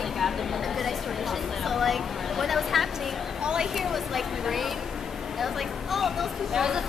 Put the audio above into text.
A good explanation. So like when that was happening, all I hear was like rain. And I was like, oh, those people.